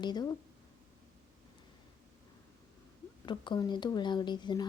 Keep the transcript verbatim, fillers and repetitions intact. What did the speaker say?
ಇದು ರುಕ್ಕಮನಿದು ಉಳ್ಳಾಗಡ್ಡಿ ಇದನ್ನು.